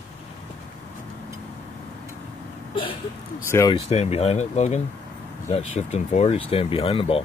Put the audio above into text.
See how he's staying behind it, Logan? He's not shifting forward, he's staying behind the ball.